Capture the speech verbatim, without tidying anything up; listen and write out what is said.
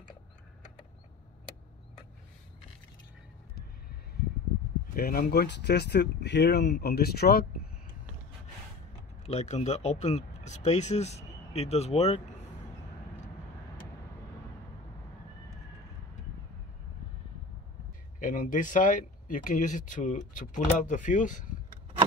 And I'm going to test it here on, on this truck, like on the open spaces, it does work. And on this side, you can use it to, to pull out the fuse.